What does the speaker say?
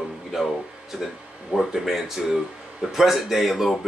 You know, to work them into the present day a little bit.